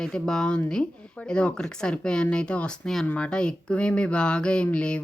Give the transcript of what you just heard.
అయితే బాగుంది. ఏదో ఒకరికి సరిపోయే అయితే వస్తున్నాయి అన్నమాట. ఎక్కువేమి బాగా ఏం లేవు.